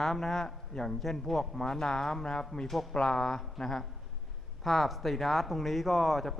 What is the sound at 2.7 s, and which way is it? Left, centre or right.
Speech, centre.